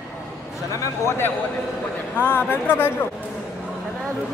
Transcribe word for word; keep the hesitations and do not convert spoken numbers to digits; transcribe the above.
Sana ma'am, over there, over there, over there. हाँ, back drop, back drop.